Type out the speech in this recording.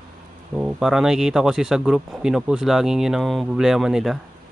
So parang nakikita ko kasi sa group, pinopost laging yun ang problema nila.